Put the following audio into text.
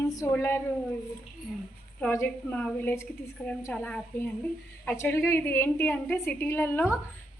Solar project మా విలేజ్కి తీసుకురావడం చాలా హ్యాపీ అండి. యాక్చువల్గా ఇది ఏంటి అంటే సిటీలలో.